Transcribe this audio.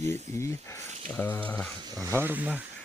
І гарна.